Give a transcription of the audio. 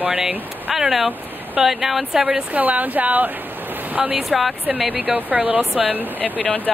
Morning. I don't know. But now instead we're just gonna lounge out on these rocks and maybe go for a little swim if we don't die.